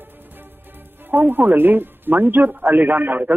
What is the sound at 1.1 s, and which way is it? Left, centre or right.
A woman's voice, right.